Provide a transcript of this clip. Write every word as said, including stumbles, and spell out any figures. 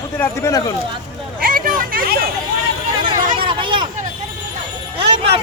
দিবেন এখন।